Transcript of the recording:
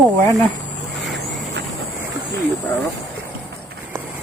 แหวนนะ ขี้หรือเปล่า